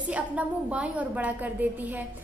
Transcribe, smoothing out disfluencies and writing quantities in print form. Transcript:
अपना मुंह बाईं ओर बड़ा कर देती है।